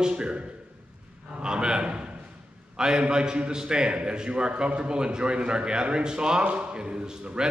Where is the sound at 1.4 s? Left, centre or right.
Right.